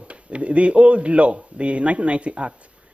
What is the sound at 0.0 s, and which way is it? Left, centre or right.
Speech, right.